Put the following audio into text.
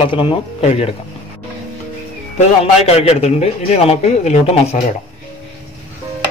വെള്ളത്തിലൊന്ന് കഴുകിയെടുക്കാം. ഇപ്പോൾ ഇത് നന്നായി കഴുകിയെടുത്തിട്ടുണ്ട്. ഇനി നമുക്ക് ഇതിലോട്ട് മസാല ഇടാം.